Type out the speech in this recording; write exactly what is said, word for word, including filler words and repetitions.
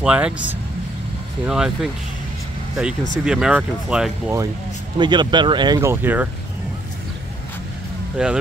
Flags. You know, I think, yeah, you can see the American flag blowing. Let me get a better angle here. Yeah,